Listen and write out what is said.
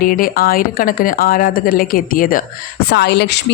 ആയിരക്കണക്കിന് ആരാധകരിലേക്ക് എത്തിയത്. സായി ലക്ഷ്മി.